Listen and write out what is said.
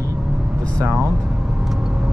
The sound.